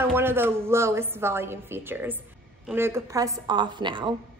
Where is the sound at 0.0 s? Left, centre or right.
Centre.